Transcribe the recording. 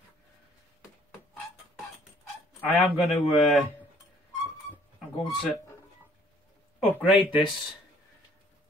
I'm going to upgrade this.